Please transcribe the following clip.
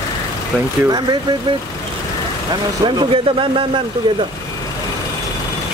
Thank you. Ma'am, wait, wait, wait. Ma'am, together, ma'am, ma'am, ma'am, together.